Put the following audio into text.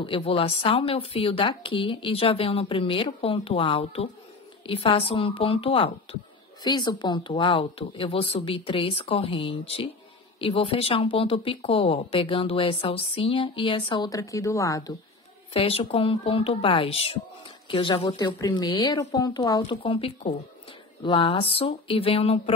Eu vou laçar o meu fio daqui e já venho no primeiro ponto alto e faço um ponto alto. Fiz o ponto alto, eu vou subir 3 correntes e vou fechar um ponto picô, ó, pegando essa alcinha e essa outra aqui do lado. Fecho com um ponto baixo, que eu já vou ter o primeiro ponto alto com picô. Laço e venho no